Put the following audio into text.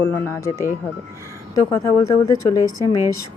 বললো না, যেতেই হবে। তো কথা বলতে বলতে চলে এসেছে মেয়ের।